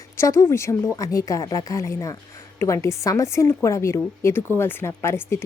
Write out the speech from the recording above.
చదువు విషయంలో అనేక రకాలైనటువంటి సమస్యలను కూడా వీరు ఎదుర్కోవాల్సిన పరిస్థితి.